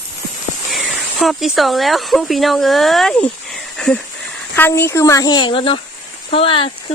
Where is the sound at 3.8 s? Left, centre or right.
Centre.